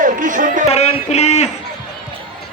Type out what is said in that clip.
কি সুন্দর করেন প্লিজ।